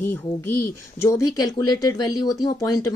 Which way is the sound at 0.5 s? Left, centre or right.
Left.